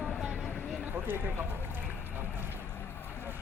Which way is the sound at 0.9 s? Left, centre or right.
Right.